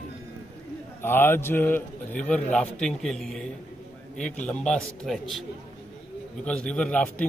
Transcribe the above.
आज river rafting के लिए एक लंबा stretch, because river rafting.